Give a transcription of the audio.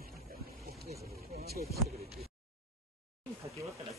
書き終わったら。